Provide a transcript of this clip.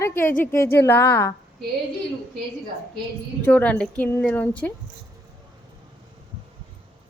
KG కేజీలా? కేజీలు, KG కాదు, కేజీలు. చూడండి కింది నుంచి.